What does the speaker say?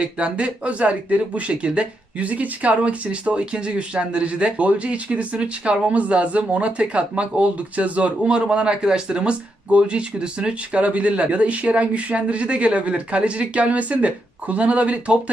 Eklendi. Özellikleri bu şekilde. 102 çıkarmak için işte o ikinci güçlendiricide golcü içgüdüsünü çıkarmamız lazım. Ona tek atmak oldukça zor. Umarım alan arkadaşlarımız golcü içgüdüsünü çıkarabilirler. Ya da iş yeren güçlendirici de gelebilir. Kalecilik gelmesin de kullanılabilir. Top.